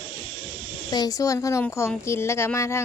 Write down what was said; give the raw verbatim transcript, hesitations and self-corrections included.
ไปส่วนขนมของกินแล้วก็มาทาง